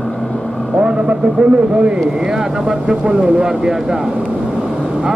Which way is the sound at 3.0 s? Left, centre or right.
Right.